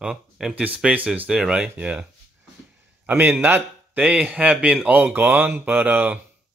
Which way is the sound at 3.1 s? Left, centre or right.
Right.